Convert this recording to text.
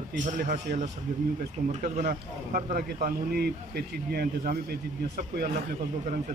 हर लिहाज से अल्लाह सरगर्मियों का इसको मरकज़ बना। हर तरह की कानूनी पेचीदगियाँ, इंतज़ामी पेचीदगियाँ, सबको अल्लाह अपने फज़ल करम से।